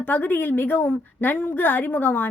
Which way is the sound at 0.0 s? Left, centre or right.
Left.